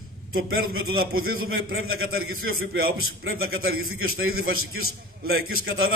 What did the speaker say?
Το παίρνουμε, τον αποδίδουμε, πρέπει να καταργηθεί ο ΦΠΑ, όπως πρέπει να καταργηθεί και στα είδη βασικής λαϊκής κατανάλωσης.